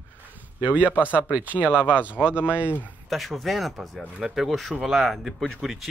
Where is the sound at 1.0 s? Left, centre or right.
Right.